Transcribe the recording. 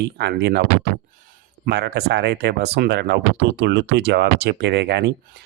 అంది నవ్వుతూ. మరొకసారి అయితే వసుంధర నవ్వుతూ తుళ్ళుతూ జవాబు చెప్పేదే గాని.